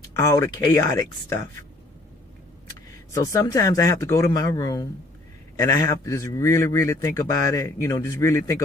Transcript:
All the chaotic stuff. So sometimes I have to go to my room and I have to just really, really think about it. You know, just really think.